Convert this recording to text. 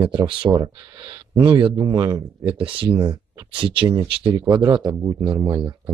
Метров 40. Ну, я думаю, это сильно, тут сечение 4 квадрата будет нормально.